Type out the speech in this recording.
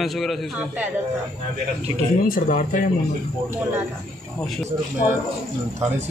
वगैरह से हाँ, पैदल था। ठीक है। मैम, सरदार था या मोना? मोना था। सर, मैं थाने से।